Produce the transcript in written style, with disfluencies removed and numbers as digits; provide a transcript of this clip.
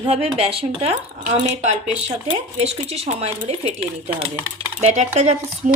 এভাবে বেসনটা আমের পাল্পের সাথে বেশ কিছু সময় ধরে ফেটিয়ে নিতে হবে। ব্যাটারটা যাতে স্মুথ।